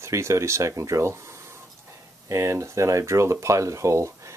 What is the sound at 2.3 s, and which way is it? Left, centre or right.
Speech, right.